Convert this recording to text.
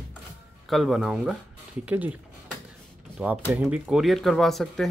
कल बनाऊंगा, ठीक है जी। तो आप कहीं भी कोरियर करवा सकते हैं।